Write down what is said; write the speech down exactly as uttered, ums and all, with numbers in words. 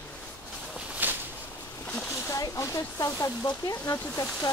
I tutaj on też stał tak bokiem, znaczy tak.